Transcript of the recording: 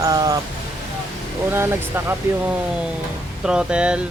Una, nag-stack up yung throttle.